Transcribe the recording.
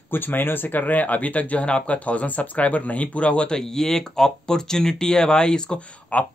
कुछ महीनों से कर रहे हैं, अभी तक जो है ना आपका 1000 सब्सक्राइबर नहीं पूरा हुआ, तो ये एक अपॉर्चुनिटी है भाई, इसको।